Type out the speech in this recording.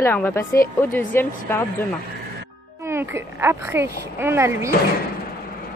Là, on va passer au deuxième qui part demain. Donc après, on a lui.